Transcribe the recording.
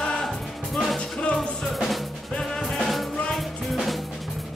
Much closer than I had a right to.